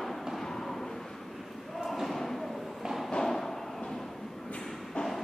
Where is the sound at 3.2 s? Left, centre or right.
Centre.